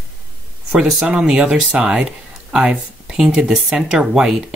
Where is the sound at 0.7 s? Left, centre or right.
Centre.